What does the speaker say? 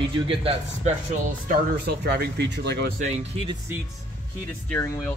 You do get that special starter self-driving feature, like I was saying, heated seats, heated steering wheel.